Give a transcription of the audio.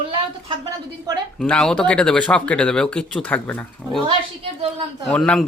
দোলনা তো থাকবে না দুদিন পরে। না, ও তো কেটে দেবে, সব কেটে দেবে, ও কিচ্ছু থাকবে না। ও লোহার শিকের দোলনা। ওর নাম।